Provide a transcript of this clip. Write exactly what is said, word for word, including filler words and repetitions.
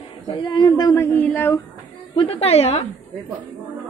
Kailangan daw ng ilaw. Punta tayo?